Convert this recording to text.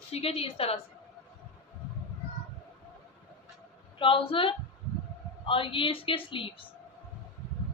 ठीक है जी, इस तरह से ट्राउज़र और ये इसके स्लीव्स।